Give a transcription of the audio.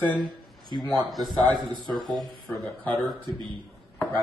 You want the size of the circle for the cutter to be